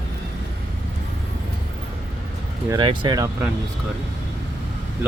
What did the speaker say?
ఇక right side apron చూసుకోరు.